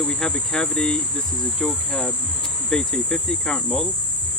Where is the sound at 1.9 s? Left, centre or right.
Left.